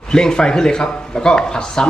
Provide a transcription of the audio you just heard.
เร่งไฟขึ้นเลยครับ แล้วก็ผัดซ้ำ